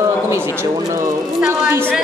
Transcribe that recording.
Cum îi zice, un mic disco.